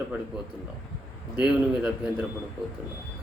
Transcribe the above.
పడిపోతున్నావు, దేవుని మీద అభ్యంతర పడిపోతున్నావు.